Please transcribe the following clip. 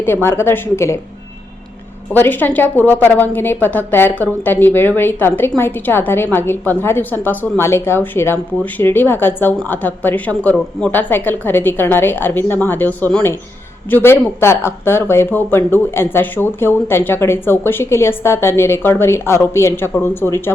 ते मार्गदर्शन केले. वरिष्ठांच्या पूर्वपरवानगीने पथक तयार करून त्यांनी वेळोवेळी तांत्रिक माहितीच्या आधारे मागील 15 दिवसांपासून मालेगाव, श्रीरामपूर, शिर्डी भागात जाऊन अथक परिश्रम करून मोटारसायकल खरेदी करणारे अरविंद महादेव सोनोने, जुबेर मुख्तार अख्तर, वैभव बंडू यांचा शोध घेऊन त्यांच्याकडे चौकशी केली असता त्यांनी रेकॉर्डवरील आरोपी यांच्याकडून चोरीच्या.